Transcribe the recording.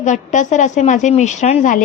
घट्टसर असे माझे मिश्रण झाले.